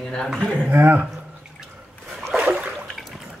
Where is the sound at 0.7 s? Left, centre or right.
Right.